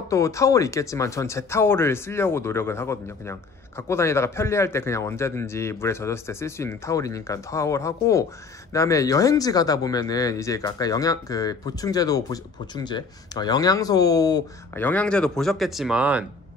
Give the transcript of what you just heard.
또 타월이 있겠지만 전 제 타월을 쓰려고 노력을 하거든요. 그냥 갖고 다니다가 편리할 때 그냥 언제든지 물에 젖었을 때 쓸 수 있는 타월이니까 타월하고, 그다음에 여행지 가다 보면은 이제 아까 영양 그 보충제도 보충제 영양소 영양제도 보셨겠지만.